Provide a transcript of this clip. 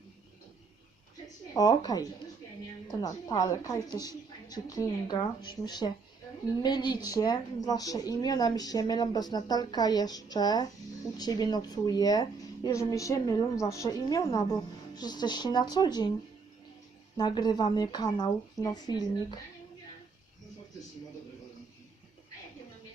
Okej. To Natalka, jesteś czy Kinga, już mi się mylicie, wasze imiona mi się mylą, bez Natalka jeszcze u ciebie nocuje, już mi się mylą wasze imiona, bo jesteście na co dzień. Nagrywamy kanał, no filmik. No faktycznie ma dobre warunki.